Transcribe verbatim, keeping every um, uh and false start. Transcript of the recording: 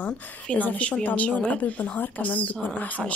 فينا إذا فيكم تعملون قبل بنهار كمان بيكون أحسن.